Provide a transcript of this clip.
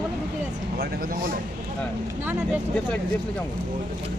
ঢুকে গেছে। আমার টাকা জঙ্গলে। হ্যাঁ। না না, দেবশিলা জঙ্গল।